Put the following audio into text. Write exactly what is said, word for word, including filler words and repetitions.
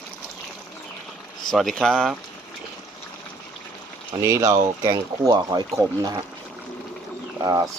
สวัสดีครับ วันนี้เราแกงคั่วหอยขมนะฮะ อ่า